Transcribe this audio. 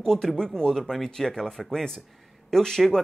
Contribui com o outro para emitir aquela frequência, eu chego a